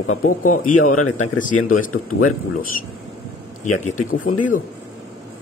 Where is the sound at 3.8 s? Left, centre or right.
Left.